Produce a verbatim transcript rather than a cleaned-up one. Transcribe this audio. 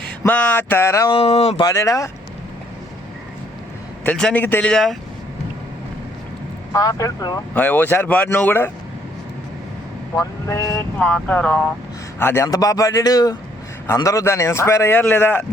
మాతరం పాడాడా? తెలుసా నీకు, తెలీదా? ఆ, తెలుసు. ఆ, ఓసారి పాడు నువ్వు కూడా. వందే మాతరం. అది ఎంత బాగా పాడాడు, అందరూ దాన్ని ఇన్స్పైర్ అయ్యారు లేదా?